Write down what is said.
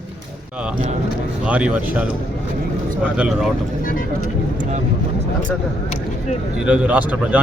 భారీ వర్షాలు, వరదలు రావటం ఈరోజు రాష్ట్ర ప్రజా.